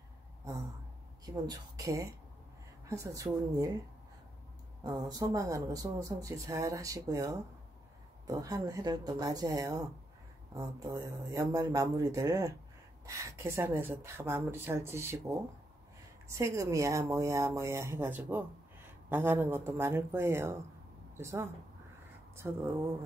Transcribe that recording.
기분 좋게 항상 좋은 일, 소망하는 거 소원 성취 잘 하시고요. 또 한 해를 또 맞이하여 또 연말 마무리들 다 계산해서 다 마무리 잘 지시고 세금이야 뭐야 뭐야 해가지고 나가는 것도 많을 거예요. 그래서 저도.